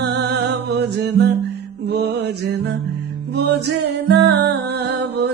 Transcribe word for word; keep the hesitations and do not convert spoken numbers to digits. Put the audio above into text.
বোঝে না, বোঝে না, বোঝে না।